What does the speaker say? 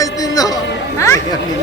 ನಿಂದು.